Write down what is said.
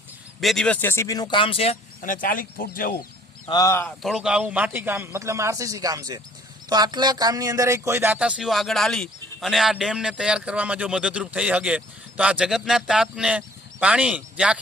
2 દિવસ જેસીબીનું કામ છે અને 40 ફૂટ જેવું થોડુંક આવું માટી કામ, મતલબ આરસીસી કામ છે. તો આટલા કામની અંદર કોઈ દાતાશ્રીઓ આગળ આલી અને આ ડેમને તૈયાર કરવામાં જો મદદરૂપ થઈ શકે તો આ જગતના તાતને પાણી જે આખી.